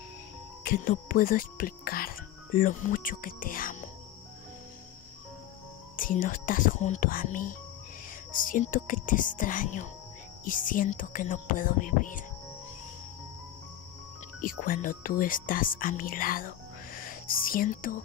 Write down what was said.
Que no puedo explicar lo mucho que te amo. Si no estás junto a mí, siento que te extraño y siento que no puedo vivir. Y cuando tú estás a mi lado, siento.